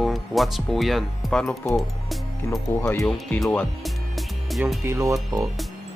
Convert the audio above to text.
Watts po yan. Paano po kinukuha yung kilowatt? Yung kilowatt po,